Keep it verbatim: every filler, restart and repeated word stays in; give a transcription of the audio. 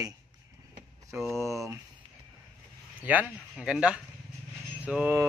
So yan, ang ganda. So